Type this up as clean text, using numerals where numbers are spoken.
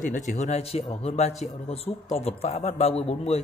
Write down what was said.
Thì nó chỉ hơn 2 triệu hoặc hơn 3 triệu, nó có sub to vật vã bát 30 40.